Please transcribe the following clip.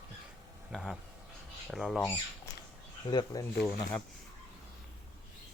นะครับ เดี๋ยวเราลอง เลือกเล่นดูนะครับ